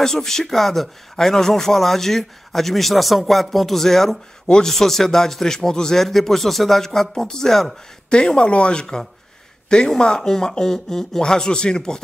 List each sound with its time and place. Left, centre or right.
0.0 s a man's voice: centre
8.1 s speech: centre